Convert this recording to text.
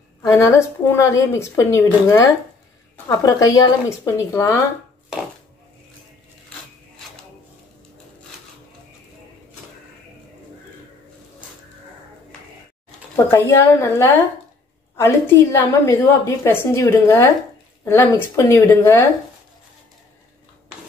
அதனால் ஸ்பூனாலேயே மிக்ஸ் பண்ணி விடுங்க. அப்புறம் கையால் மிக்ஸ் பண்ணிக்கலாம். இப்போ கையால் நல்லா அழுத்தி இல்லாமல் மெதுவாக அப்படியே பிசைஞ்சு விடுங்க. நல்லா மிக்ஸ் பண்ணி விடுங்க.